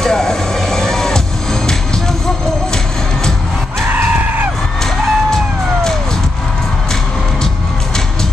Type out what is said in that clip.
No.